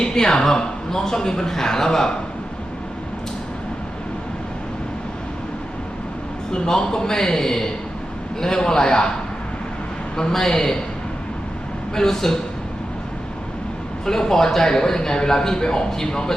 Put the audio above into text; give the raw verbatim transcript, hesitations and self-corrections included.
เนี่ยแบบน้องชอบมีปัญหาแล้วแบบ คือน้องก็ไม่ เรียกว่าอะไรอ่ะ มันไม่ ไม่รู้สึก เขาเรียกพอใจหรือว่ายังไงเวลาพี่ไปออกทริปน้องก็